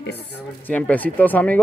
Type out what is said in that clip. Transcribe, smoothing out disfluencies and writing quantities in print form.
100 pesitos, amigos.